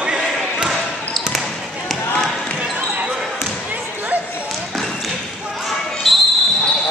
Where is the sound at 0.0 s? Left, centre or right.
Centre.